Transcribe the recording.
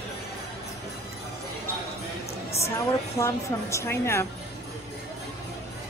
Sour plum from China.